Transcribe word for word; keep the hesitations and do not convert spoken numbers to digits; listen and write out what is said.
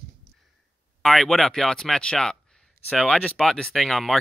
All right, what up, y'all? It's Matt Shop. So I just bought this thing on Market.